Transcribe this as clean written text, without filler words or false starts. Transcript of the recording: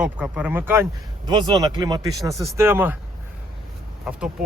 Коробка перемикань, двозонна кліматична система. Авто.